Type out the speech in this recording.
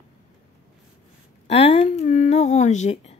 Un oranger.